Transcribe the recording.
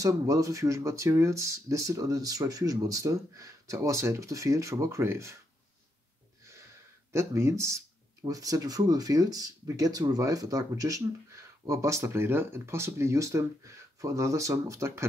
Summon one of the fusion materials listed on the destroyed fusion monster to our side of the field from our grave. That means, with Centrifugal Fields, we get to revive a Dark Magician or a Buster Blader and possibly use them for another summon of Dark.